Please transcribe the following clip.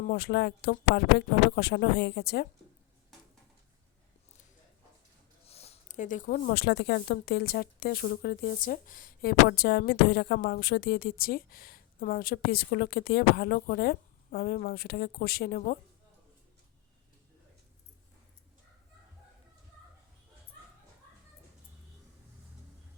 মশলা একদম পারফেক্টভাবে কষানো হয়ে গেছে। এই দেখুন, মশলা থেকে একদম তেল ছাড়তে শুরু করে দিয়েছে। এই পর্যায়ে আমি ধুয়ে রাখা মাংস দিয়ে দিচ্ছি। তো মাংস পিসগুলোকে দিয়ে ভালো করে আমি মাংসটাকে কষিয়ে নেব।